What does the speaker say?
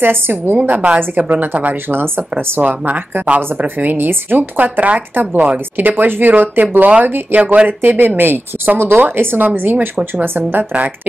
É a segunda base que a Bruna Tavares lança para sua marca, Pausa para Feminice, junto com a Tracta Blogs, que depois virou T-Blog e agora é TB Make. Só mudou esse nomezinho, mas continua sendo da Tracta.